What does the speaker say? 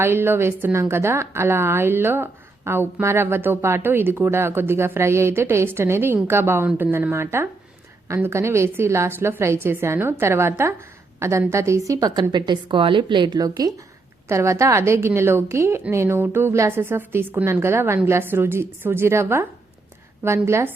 ఆయిల్లో వేస్తున్నాం కదా, అలా ఆయిల్లో ఆ ఉప్మా రవ్వతో పాటు ఇది కూడా కొద్దిగా ఫ్రై అయితే టేస్ట్ అనేది ఇంకా బాగుంటుందన్నమాట. అందుకని వేసి లాస్ట్లో ఫ్రై చేశాను. తర్వాత అదంతా తీసి పక్కన పెట్టేసుకోవాలి ప్లేట్లోకి. తర్వాత అదే గిన్నెలోకి నేను 2 గ్లాసెస్ ఆఫ్ తీసుకున్నాను కదా, 1 గ్లాస్ సూజీ రవ్వ, 1 గ్లాస్.